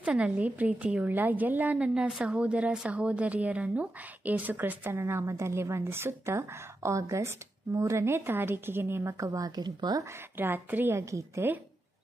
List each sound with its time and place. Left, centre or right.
0.0 s a woman's voice: centre
4.9 s a woman's voice: right
9.3 s speech: right
10.3 s a woman's voice: right
11.0 s a woman's voice: right